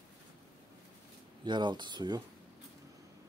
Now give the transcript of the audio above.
Yeraltı suyu.